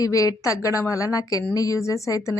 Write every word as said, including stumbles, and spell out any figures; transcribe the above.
ఈ వెయిట్ తగ్గడం వల్ల నాకు ఎన్ని యూజెస్ అవుతున్నాయి.